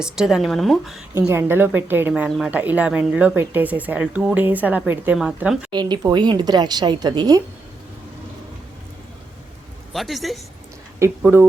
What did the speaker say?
Just దాన్ని మనము ఇంక ఎండలో పెట్టేయడమే అనమాట. ఇలా ఎండలో పెట్టేసేసేయాలి. 2 డేస్ అలా పెడితే మాత్రం ఎండిపోయి ఎండు ద్రాక్ష అవుతుంది. What is this? ఇప్పుడు.